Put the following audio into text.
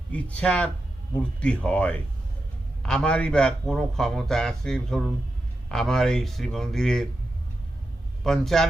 ইচ্ছা পূর্তি হয়। আমারই বা কোনো ক্ষমতা আছে, ধরুন আমার এই শ্রীমন্দিরের 55।